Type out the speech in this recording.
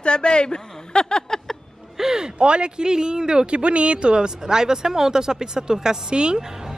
É, baby? Olha que lindo, que bonito. Aí você monta a sua pizza turca assim.